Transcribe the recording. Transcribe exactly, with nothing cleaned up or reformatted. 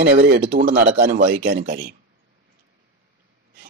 ഇവരെ എടുത്തുകൊണ്ട് നടക്കാനും വഹിക്കാനും കഴിയും?